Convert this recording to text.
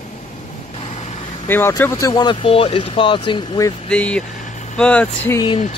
Meanwhile, 222 104 is departing with the 13.